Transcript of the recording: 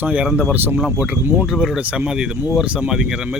இறந்த வருஷம்லாம் போட்டிருக்கு. 3 பேரோட சமாதி இது, மூவர் சமாதிங்கிற மாதிரி.